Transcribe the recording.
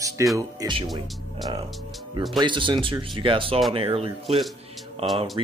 Still issuing. We replaced the sensors you guys saw in the earlier clip.